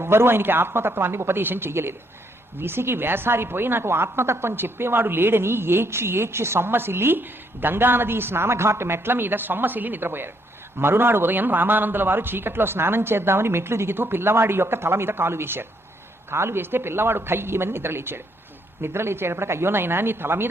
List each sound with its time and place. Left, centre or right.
0.0 s a woman's voice: right